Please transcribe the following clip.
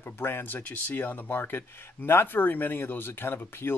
Of brands that you see on the market. Not very many of those that kind of appeal.